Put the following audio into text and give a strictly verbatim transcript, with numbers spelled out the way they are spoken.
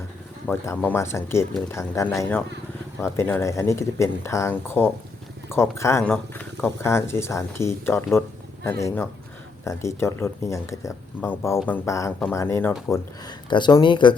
บ่ตามบ่มาสังเกตอยู่ทางด้านในเนาะ ว่าเป็นอะไร อันนี้ก็จะเป็นทางขอบ ขอบข้างเนาะขอบข้างที่สถานที่จอดรถนั่นเองเนาะสถานที่จอดรถมีหยังก็จะเบาๆบางๆประมาณนี้เนาะทุกคนแต่ช่วงนี้ก็